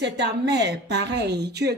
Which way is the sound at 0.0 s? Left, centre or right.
Right.